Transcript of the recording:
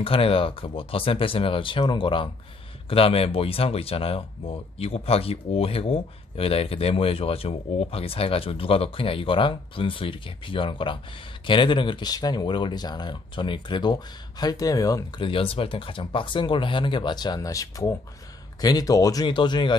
빈칸에다가 그 뭐 덧셈 뺄셈 해가지고 채우는 거랑 그 다음에 뭐 이상한 거 있잖아요. 뭐 2 곱하기 5 해고 여기다 이렇게 네모 해줘가지고 5 곱하기 4 해가지고 누가 더 크냐 이거랑 분수 이렇게 비교하는 거랑 걔네들은 그렇게 시간이 오래 걸리지 않아요. 저는 그래도 할 때면 그래도 연습할 땐 가장 빡센 걸로 하는 게 맞지 않나 싶고 괜히 또 어중이 떠중이.